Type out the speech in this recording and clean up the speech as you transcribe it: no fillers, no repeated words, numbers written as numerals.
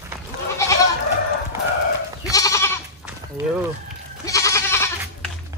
Ayo.